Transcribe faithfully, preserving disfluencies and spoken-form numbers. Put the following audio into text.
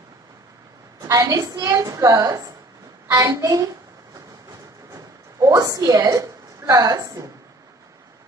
N A C L plus N A O C L plus.